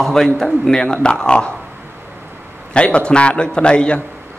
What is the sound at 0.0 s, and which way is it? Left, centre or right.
A man's voice, centre.